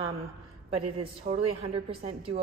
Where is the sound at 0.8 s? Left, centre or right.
Centre.